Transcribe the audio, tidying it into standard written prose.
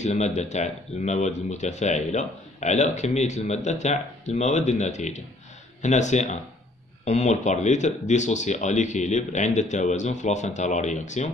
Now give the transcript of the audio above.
المادة تاع المواد المتفاعلة على كمية المادة تاع المواد الناتجة. هنا C1 en mole par litre dissocié à l'équilibre، عند التوازن في la fin تاع la réaction.